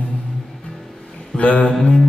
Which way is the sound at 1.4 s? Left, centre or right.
Left.